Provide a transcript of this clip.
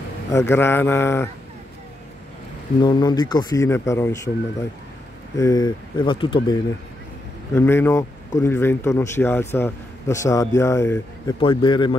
A grana, non dico fine, però insomma dai, e va tutto bene, almeno con il vento non si alza la sabbia e poi bere.